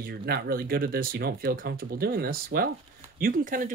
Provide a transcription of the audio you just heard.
You're not really good at this, you don't feel comfortable doing this. Well, you can kind of do